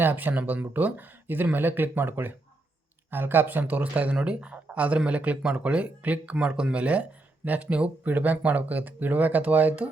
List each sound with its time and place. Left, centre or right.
0.0 s speech: right